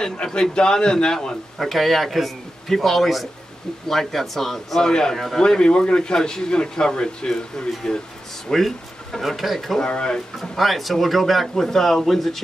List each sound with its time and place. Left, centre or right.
0.0 s a man's voice: centre
1.6 s speech: centre
5.4 s a man's voice: left
8.5 s speech: centre
9.8 s a man's voice: left
10.4 s speech: centre